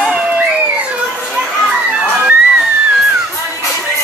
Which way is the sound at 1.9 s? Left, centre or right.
Centre.